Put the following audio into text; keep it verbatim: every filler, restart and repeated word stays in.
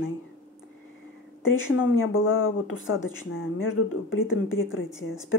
Трещина у меня была вот усадочная между плитами перекрытия.